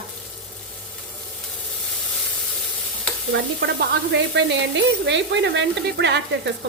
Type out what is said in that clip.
ఇవన్నీ కూడా బాగా వేగిపోయినాయండి. వేగిపోయిన వెంటనే ఇప్పుడు యాడ్ చేసేసుకుందాం.